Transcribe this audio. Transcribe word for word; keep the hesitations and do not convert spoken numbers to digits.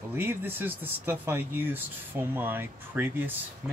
I believe this is the stuff I used for my previous